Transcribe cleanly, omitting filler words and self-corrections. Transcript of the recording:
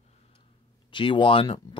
G1